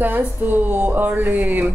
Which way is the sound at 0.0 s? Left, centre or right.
Right.